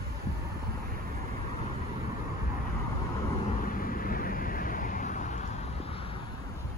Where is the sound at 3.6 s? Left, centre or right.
Left.